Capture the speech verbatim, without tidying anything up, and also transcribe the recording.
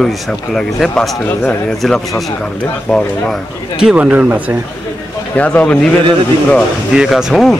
हिसाबको लागि चाहिँ पास लिन चाहिँ हामी यहाँ जिल्ला प्रशासन कार्यालय बहरौँमा आएको। के भनिरहनु भएको छ यहाँ? यहाँ त अब निवेदनभित्र दिएका छौँ।